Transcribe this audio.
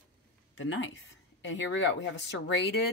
The knife. And here we go. We have a serrated.